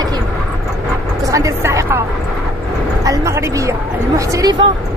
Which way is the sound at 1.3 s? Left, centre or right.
Centre.